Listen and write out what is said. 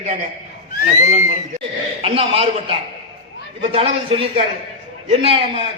அண்ணா சொல்லணும் மறந்து. அண்ணா மாறுபட்டார். இப்ப தளபதி சொல்லியிருக்காரு, என்ன நம்ம.